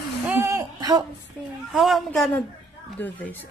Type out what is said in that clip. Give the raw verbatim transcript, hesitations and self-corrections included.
Mm, how, how I'm gonna do this?